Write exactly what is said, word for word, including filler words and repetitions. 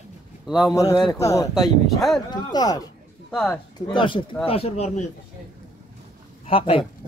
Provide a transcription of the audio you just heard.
اللهم بارك وهو الطيب. شحال؟ ثلاثة عشر. ثلاثة عشر. ثلاثة عشر ثلاثة عشر برنيطه. حقي.